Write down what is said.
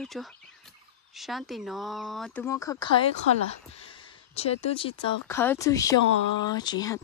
Sab tim no twb muab khawb khawb ib qho lawm, ntshe twb tsis txaus khawb txug xyoo tsis.